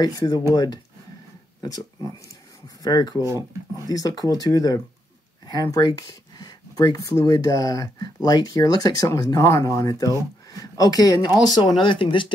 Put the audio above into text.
Right through the wood. That's very cool. These look cool too. The handbrake brake fluid light here. Looks like something was gnawing on it though. Okay, and also another thing, this